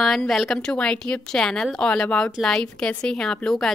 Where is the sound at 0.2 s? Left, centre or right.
Centre.